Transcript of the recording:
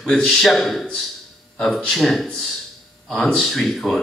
With shepherds of chance on street corners.